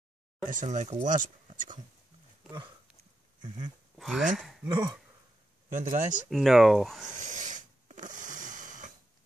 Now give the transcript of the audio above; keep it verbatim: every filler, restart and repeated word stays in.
It's like a wasp. It's cool. Mm-hmm. You want? No. You want the guys? No.